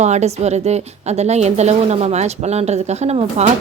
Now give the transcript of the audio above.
Orders வருது, அதெல்லாம் எந்தளவு நம்ம மேட்ச் பண்ணலான்றதுக்காக நம்ம பார்த்து.